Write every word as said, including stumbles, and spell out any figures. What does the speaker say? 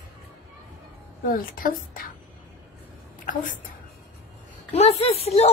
Roller coaster. Coaster. Mas slow.